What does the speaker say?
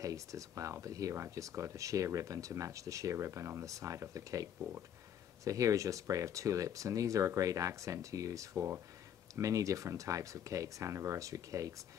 Taste as well, but here I've just got a sheer ribbon to match the sheer ribbon on the side of the cakeboard. So here is your spray of tulips, and these are a great accent to use for many different types of cakes, anniversary cakes.